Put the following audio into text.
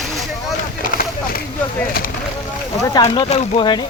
એ તો ચાંદનો તો ઊભો હે.